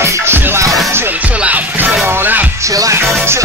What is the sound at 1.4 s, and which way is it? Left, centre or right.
Music, right.